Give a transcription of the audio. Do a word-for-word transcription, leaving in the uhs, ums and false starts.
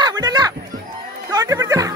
വിടല്ല, Chhoti പിടിച്ചടാ.